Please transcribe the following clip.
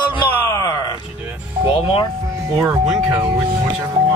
Walmart! You do it. Walmart? Or Winco, whichever one.